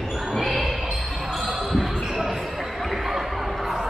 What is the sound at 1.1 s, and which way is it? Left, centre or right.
Basketball bounce, centre.